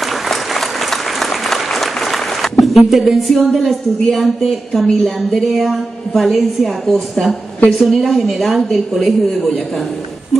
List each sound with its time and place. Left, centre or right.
0.0 s applause: centre
5.0 s a woman's voice: centre